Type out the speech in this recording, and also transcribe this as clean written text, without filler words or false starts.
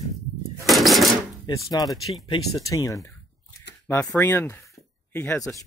It's not a cheap piece of tin. My friend, he has a